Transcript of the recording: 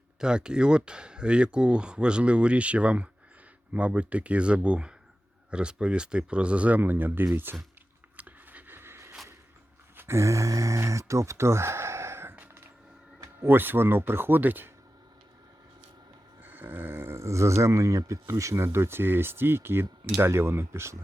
Так, і от яку важливу річ я вам, мабуть, таки забув розповісти про заземлення. Дивіться. Тобто ось воно приходить. Заземлення підключене до цієї стійки, і далі воно пішло.